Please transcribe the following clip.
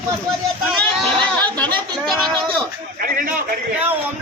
તને ચિંતા ના કરજો.